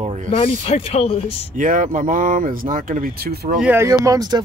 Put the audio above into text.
Glorious. $95. Yeah, my mom is not going to be too thrilled. Yeah, your mom's definitely.